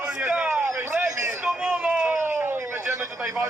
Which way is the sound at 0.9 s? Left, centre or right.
Centre.